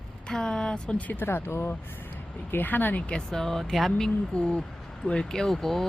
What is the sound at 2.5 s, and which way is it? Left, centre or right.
Speech, left.